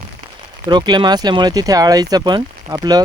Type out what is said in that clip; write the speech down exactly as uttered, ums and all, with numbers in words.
रोखलेम असल्यामुळे तिथे आळाईचं पण आपलं.